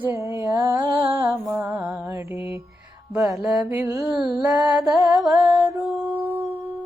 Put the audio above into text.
ಮಾಡಿ ಬಲವಿಲ್ಲದವರು.